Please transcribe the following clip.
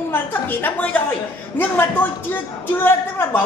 Mà thấp chỉ 80 rồi, nhưng mà tôi chưa tức là bỏ.